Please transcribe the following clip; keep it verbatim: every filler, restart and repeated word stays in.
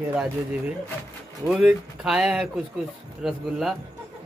राजू जी भी, वो भी खाए हैं कुछ कुछ रसगुल्ला।